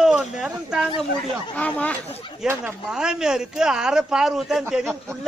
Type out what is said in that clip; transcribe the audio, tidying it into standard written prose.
நேரம் தாங்க முடியும். ஆமா. எங்க மாமியாருக்கு அரை பார்வை தான் தெரியும். புள்ள.